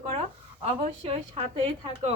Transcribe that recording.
করো, অবশ্যই সাথেই থাকো।